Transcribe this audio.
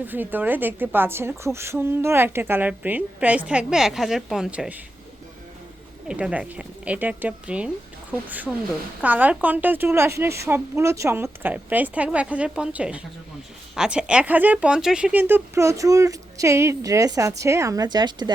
ভিতরে দেখতে পাচ্ছেন খুব সুন্দর একটা colour print, price থাকবে 1050। এটা দেখেন, এটা একটা প্রিন্ট খুব সুন্দর, কালার কন্ট্রাস্টগুলো আসলে সবগুলো চমৎকার। প্রাইস থাকবে 1050। আচ্ছা, 1050-এ কিন্তু প্রচুর চেরি ড্রেস আছে, আমরা জাস্ট।